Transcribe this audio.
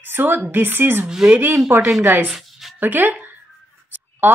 So this is very important guys. Okay.